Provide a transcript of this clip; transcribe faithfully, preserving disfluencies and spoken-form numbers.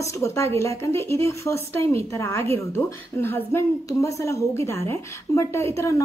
ಅಷ್ಟು ಗೊತ್ತಾಗಿಲ್ಲ, ಯಾಕಂದರೆ ಇದೇ ಫಸ್ಟ್ ಟೈಮ್ ಈ ಥರ ಆಗಿರೋದು. ನನ್ನ ಹಸ್ಬೆಂಡ್ ತುಂಬ ಸಲ ಹೋಗಿದ್ದಾರೆ, ಬಟ್ ಈ ಥರ.